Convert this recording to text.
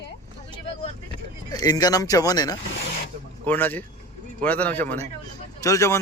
इनका नाम चमन है ना? कोणाचे, कोणाचं नाव चमन है? चलो चमन.